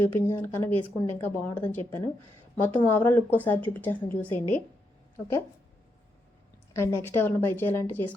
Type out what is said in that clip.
చూపించడానికన్నా వేసుకుంటే ఇంకా బాగుంటుందని చెప్పాను. మొత్తం ఓవరాల్ లుక్ ఒకసారి చూపించేస్తాను, చూసేయండి. Okay, and next ఎవరైనా బై చేయాలంటే చేసుకో.